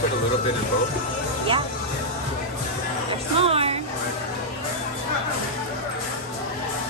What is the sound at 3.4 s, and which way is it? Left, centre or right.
Music, centre.